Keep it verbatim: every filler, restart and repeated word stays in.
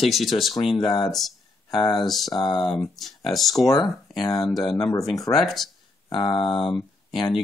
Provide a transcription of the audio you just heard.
Takes you to a screen that has um, a score and a number of incorrect, um, and you